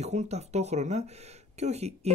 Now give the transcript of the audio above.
Ηχούν ταυτόχρονα και όχι.